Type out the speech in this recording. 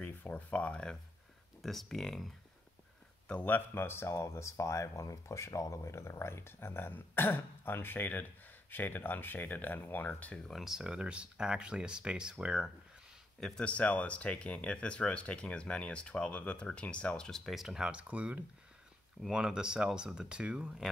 3, 4, 5, this being the leftmost cell of this 5 when we push it all the way to the right, and then unshaded, shaded, unshaded, and 1 or 2. And so there's actually a space where if this cell is taking, if this row is taking as many as 12 of the 13 cells just based on how it's glued, one of the cells of the 2